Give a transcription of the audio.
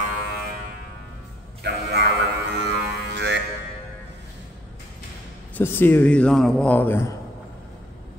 Just see if he's on a wall there.